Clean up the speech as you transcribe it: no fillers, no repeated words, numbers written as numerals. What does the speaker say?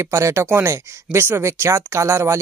पर्यटकों ने विश्व विख्यात कालर वाली।